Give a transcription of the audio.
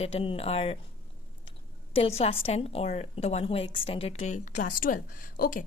In our till class 10 or the one who extended till class 12. Okay.